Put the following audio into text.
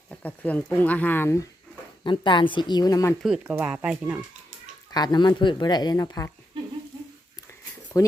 แล้วก็เครื่องปรุงอาหาร น้ำตาลซีอิ๊วน้ำมันพืชก็ว่าไปพี่น้อง ขาดน้ำมันพืชบ่ได้เลยเนาะผัด ผู้